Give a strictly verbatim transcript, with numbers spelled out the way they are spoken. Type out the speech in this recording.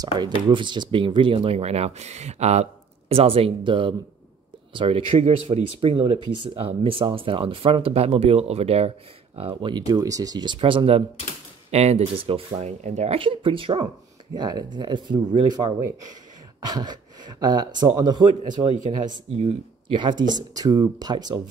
Sorry, the roof is just being really annoying right now. Uh, as I was saying, the sorry, the triggers for the spring-loaded pieces, uh, missiles that are on the front of the Batmobile over there. Uh, what you do is just you just press on them, and they just go flying, and they're actually pretty strong. Yeah, it, it flew really far away. Uh, so on the hood as well, you can have you, you have these two pipes of